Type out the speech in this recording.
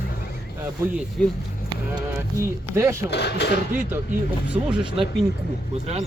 Боєць, він і дешево, і сердито, і обслужиш на піньку. От реально.